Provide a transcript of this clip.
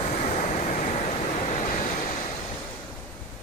(no speech)